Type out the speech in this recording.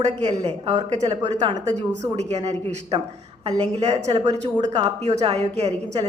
ചൂടൊക്കെയല്ലേ, അവർക്ക് ചിലപ്പോൾ ഒരു തണുത്ത ജ്യൂസ് കുടിക്കാനായിരിക്കും ഇഷ്ടം. അല്ലെങ്കിൽ ചിലപ്പോൾ ഒരു ചൂട് കാപ്പിയോ ചായയോ ഒക്കെ ആയിരിക്കും. ചില.